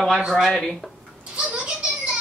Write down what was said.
A wide variety.